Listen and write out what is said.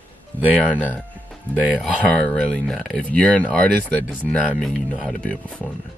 They are not. They are really not. If you're an artist, that does not mean you know how to be a performer.